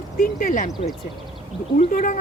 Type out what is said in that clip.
তিনটে ল্যাম্প রয়েছে, উল্টোডাঙা।